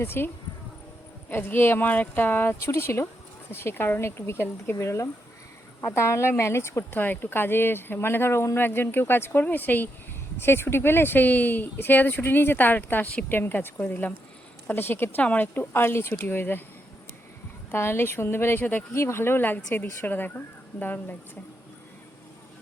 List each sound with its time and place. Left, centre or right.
0.0 s speech: left
1.3 s speech: left
17.7 s speech: left
18.9 s speech: left